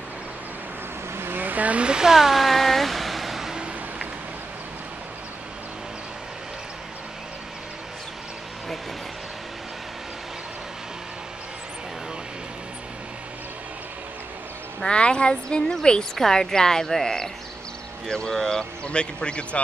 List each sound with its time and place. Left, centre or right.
1.1 s vehicle: right
1.4 s vehicle: right
1.8 s a sound: right
3.5 s vehicle: right
14.8 s speech: left
18.9 s speech: left